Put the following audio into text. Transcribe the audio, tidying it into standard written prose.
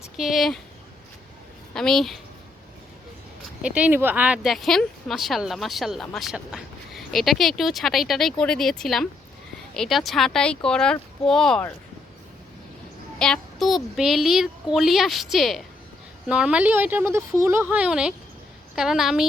আজকে আমি এটাই নিব। আর দেখেন মাশাল্লাহ মাশাল্লাহ মাশাল্লাহ, এটাকে একটু ছাঁটাই টাটাই করে দিয়েছিলাম। এটা ছাঁটাই করার পর এত বেলির কলি আসছে। নর্মালি ওইটার মধ্যে ফুলও হয় অনেক, কারণ আমি।